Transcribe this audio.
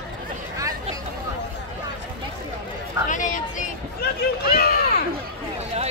Bye, Nancy.